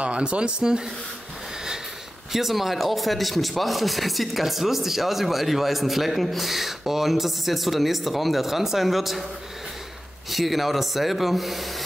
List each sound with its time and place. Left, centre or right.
0.0 s speech: right
2.3 s speech: centre
10.3 s speech: centre